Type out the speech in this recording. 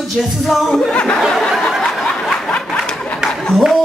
Just as long. Oh.